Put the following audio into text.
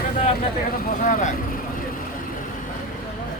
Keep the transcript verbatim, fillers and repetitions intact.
আপনার এখানে বসা রাখ।